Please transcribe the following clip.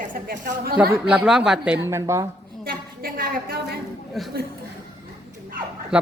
แบบเก่า รับรองว่าเต็มแม่นบ่ จ้ะ จังว่าแบบเก่าไหม